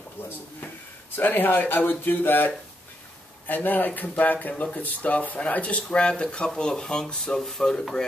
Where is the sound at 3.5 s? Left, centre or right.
Left; by 8.0 s centre.